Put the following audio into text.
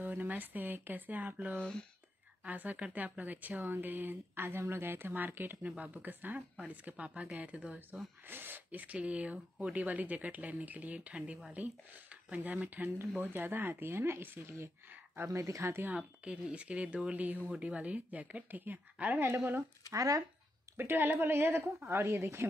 नमस्ते, कैसे हैं आप लोग? आशा करते हैं आप लोग अच्छे होंगे। आज हम लोग गए थे मार्केट अपने बाबू के साथ और इसके पापा गए थे दोस्तों इसके लिए हुडी वाली जैकेट लेने के लिए, ठंडी वाली। पंजाब में ठंड बहुत ज़्यादा आती है ना, इसीलिए। अब मैं दिखाती हूँ आपके लिए, इसके लिए दो ली हूँ हुडी वाली जैकेट, ठीक है। आरब हेलो बोलो, आरब बिट्टू हेलो बोलो, इधर देखो। और ये देखिए।